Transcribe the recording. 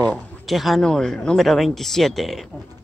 Chejanul, número 27.